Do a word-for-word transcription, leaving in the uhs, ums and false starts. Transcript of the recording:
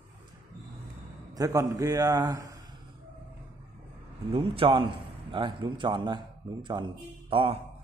Thế còn cái uh, núm tròn đây, núm tròn đây, núm tròn to.